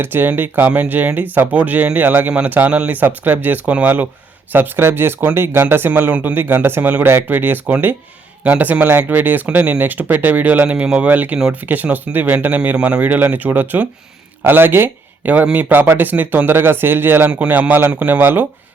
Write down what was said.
చేయండి, కామెంట్ చేయండి, సపోర్ట్ చేయండి. అలాగే మన ఛానల్ని సబ్స్క్రైబ్ చేసుకుని వాళ్ళు సబ్స్క్రైబ్ చేసుకోండి. గంట సింబల్ ఉంటుంది, గంట సింబల్ కూడా యాక్టివేట్ చేసుకోండి. గంట సింబల్ యాక్టివేట్ చేసుకుంటే నేను నెక్స్ట్ పెట్టే వీడియోలన్నీ మీ మొబైల్కి నోటిఫికేషన్ వస్తుంది. వెంటనే మీరు మన వీడియోలన్నీ చూడొచ్చు. అలాగే మీ ప్రాపర్టీస్ని తొందరగా సేల్ చేయాలనుకునే, అమ్మాలనుకునే వాళ్ళు.